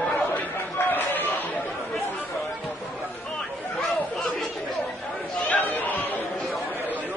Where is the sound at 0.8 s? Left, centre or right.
Left.